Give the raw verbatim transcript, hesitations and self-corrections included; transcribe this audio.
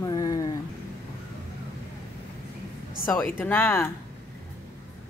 So, ito na.